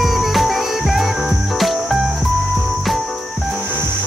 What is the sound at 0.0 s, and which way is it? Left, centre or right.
Music, centre.